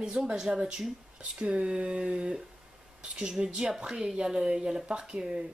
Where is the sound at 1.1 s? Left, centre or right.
Right.